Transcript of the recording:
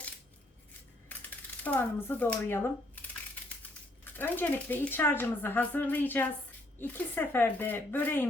Soğanımızı doğrayalım. Öncelikle iç harcımızı hazırlayacağız. İki seferde böreğimizi